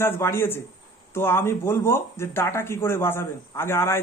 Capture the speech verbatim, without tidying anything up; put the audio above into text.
বাড়িয়েছে। তো আমি বলবো যে ডাটা কি করে বাঁচাবেন, আগে আড়াই।